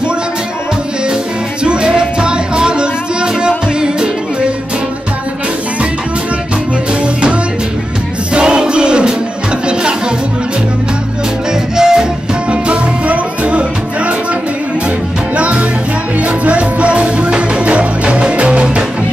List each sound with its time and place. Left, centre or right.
1.6 s music: centre
8.3 s music: centre
11.7 s music: centre
15.3 s music: right